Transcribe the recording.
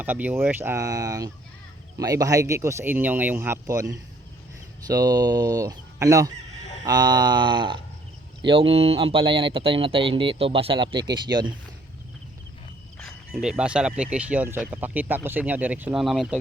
Ka-viewers, ang maibahagi ko sa inyo ngayong hapon. So, ano, yung ampalaya na itatanim natin, hindi ito basal application. Hindi basal application. So, ipapakita ko sa inyo, direksyon lang namin ito.